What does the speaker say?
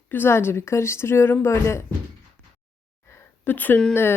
Güzelce bir karıştırıyorum. Böyle bütün